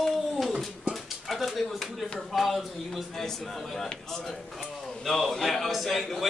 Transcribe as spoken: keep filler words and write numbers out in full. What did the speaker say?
I thought they was two different problems and you was asking for like the other. Oh. No, yeah, I was saying the way.